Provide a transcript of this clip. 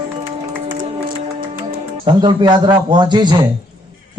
સંકલ્પ યાત્રા પહોંચી છે.